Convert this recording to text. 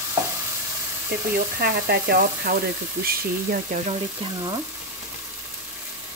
Thì cú yếu kha ta cho powder cứ cú xí giờ cho rong đi cho.